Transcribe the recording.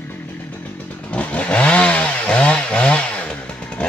(no speech)